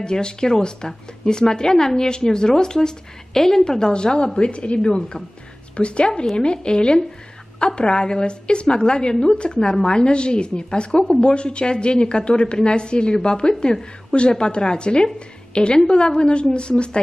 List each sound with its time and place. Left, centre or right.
0.0 s a woman's voice: left
4.7 s a woman's voice: left
9.6 s a woman's voice: left